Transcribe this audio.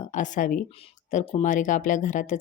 असावी. तर कुमारिका आपल्या घरातच.